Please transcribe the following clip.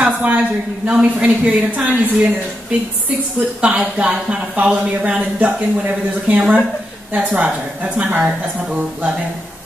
Housewives, or if you've known me for any period of time, you've seen a big 6'5" guy kind of following me around and ducking whenever there's a camera. That's Roger. That's my heart. That's my boo. Love him.